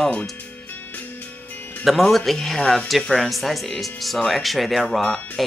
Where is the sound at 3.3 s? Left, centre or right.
Centre.